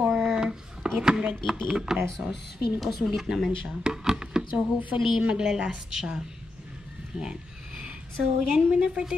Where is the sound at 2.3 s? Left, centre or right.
Centre.